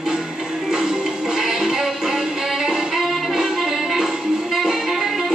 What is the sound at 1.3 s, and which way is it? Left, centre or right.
Music, centre.